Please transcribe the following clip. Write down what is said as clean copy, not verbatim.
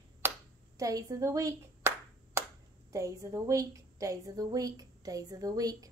Days of the week. Days of the week, days of the week, days of the week.